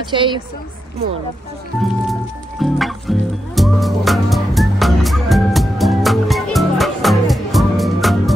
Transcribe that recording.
Chay mall.